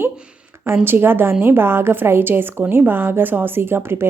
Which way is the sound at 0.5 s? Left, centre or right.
Right.